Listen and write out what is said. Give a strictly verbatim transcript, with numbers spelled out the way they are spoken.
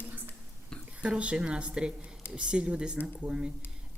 Хороший настрій, всі люди знайомі.